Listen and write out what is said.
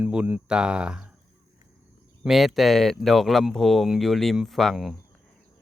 บุญตา แม้แต่ดอกลำโพงอยู่ริมฝั่ง